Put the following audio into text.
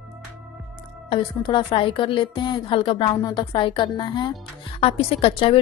अब इसको थोड़ा फ्राई कर लेते हैं, हल्का ब्राउन होने तक फ्राई करना है। आप इसे कच्चा भी